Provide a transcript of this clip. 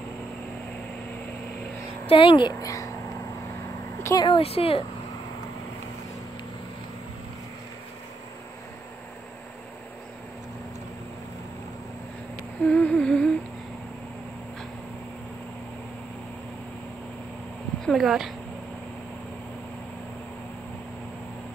Dang it. You can't really see it. Oh my god.